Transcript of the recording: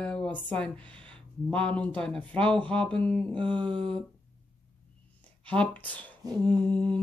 Was ein Mann und eine Frau haben habt. Und